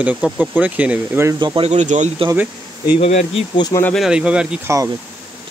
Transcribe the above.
কপ কপ করে খেয়ে নেবে। এবার একটু ড্রপারে করে জল দিতে হবে। এইভাবে আর কি পোষ মানাবেন আর এইভাবে আর কি খাওয়াবেন।